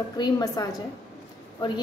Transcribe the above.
Cream massage है और ये।